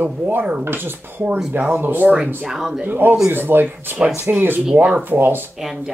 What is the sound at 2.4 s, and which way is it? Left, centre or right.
Speech, centre.